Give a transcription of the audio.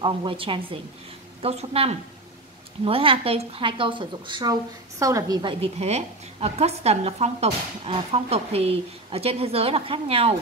Always changing. Câu số 5. Nối hai câu sử dụng so. So là vì vậy, vì thế. Custom là phong tục. Phong tục thì ở trên thế giới là khác nhau.